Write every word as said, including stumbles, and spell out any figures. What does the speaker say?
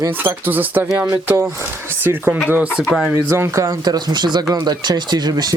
Więc tak tu zostawiamy to. Sirkom dosypałem jedzonka. Teraz muszę zaglądać częściej, żeby się